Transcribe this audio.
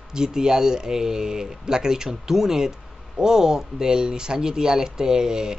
GTR Black Edition Tuned o del Nissan GTR.